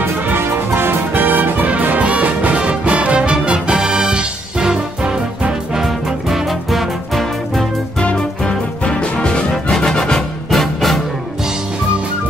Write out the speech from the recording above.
(no speech)